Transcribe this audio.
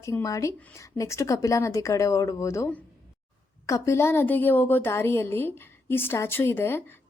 ಮಾಡಿ ನೆಕ್ಸ್ಟ್ ಕಪಿಲಾ ನದಿ ಕಡೆ ಹೊರಡ್ಬೋದು. ಕಪಿಲಾ ನದಿಗೆ ಹೋಗೋ ದಾರಿಯಲ್ಲಿ ಈ ಸ್ಟ್ಯಾಚು ಇದೆ.